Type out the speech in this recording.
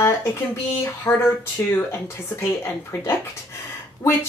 It can be harder to anticipate and predict, which